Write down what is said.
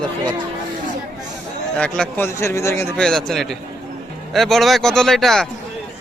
দর্শক বাচ্চা 1,25,000-এর ভিতরে কিন্তু পেয়ে যাচ্ছেন এটি। এ বড় ভাই, কত হলো এটা?